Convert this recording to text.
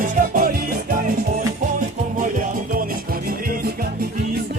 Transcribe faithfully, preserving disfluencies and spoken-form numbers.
Поліська, ой, понько моя, донечко вітріська, пісня.